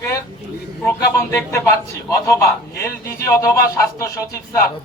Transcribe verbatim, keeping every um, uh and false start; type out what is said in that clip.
প্রজ্ঞাপন দেখতে পাচ্ছি, অথবা হেলথ ডিজি অথবা স্বাস্থ্য সচিব স্যার।